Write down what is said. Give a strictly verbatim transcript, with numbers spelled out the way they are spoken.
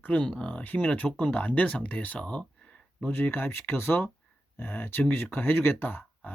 그런 어, 힘이나 조건도 안 된 상태에서 노조에 가입시켜서 정규직화 해주겠다.